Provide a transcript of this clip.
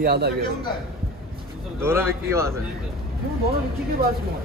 याद आ गया। दोनों विक्की के पास है। क्यों दोनों विक्की के पास क्यों?